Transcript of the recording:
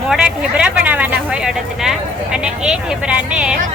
મોડા ઢેબરા બનાવવાના હોય અડદના, અને એ ઢેબરાને.